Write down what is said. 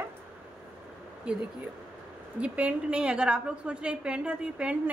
ये देखिए, ये पेंट नहीं है। अगर आप लोग सोच रहे हैं पेंट है तो ये पेंट नहीं।